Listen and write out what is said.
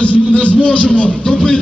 Не зможемо добити.